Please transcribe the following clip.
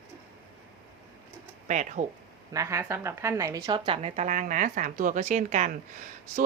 86 นะคะสำหรับท่านไหนไม่ชอบจับในตารางนะ 3 ตัวก็เช่นกัน